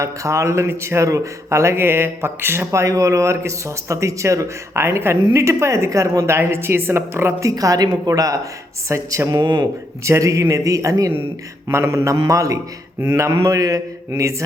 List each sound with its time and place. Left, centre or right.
0.0 s a man's voice: right
7.5 s a woman's voice: right
9.4 s speech: right
10.0 s a woman's voice: right